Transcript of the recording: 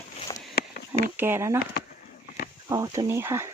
อันนี้แก่แล้วเนาะ เอาตัวนี้ค่ะ